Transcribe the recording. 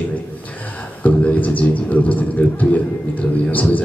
कविता ऋषिजी र उपस्थित मेरो प्रिय मित्रहरू, यहाँ सबैजना।